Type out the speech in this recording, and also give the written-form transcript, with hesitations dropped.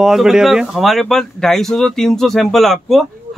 बहुत बढ़िया भैया। हमारे पास 250 से 300 सैंपल आपको।